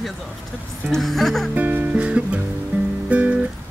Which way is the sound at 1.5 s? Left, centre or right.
Right.